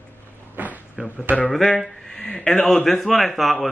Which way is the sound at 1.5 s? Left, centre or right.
Centre.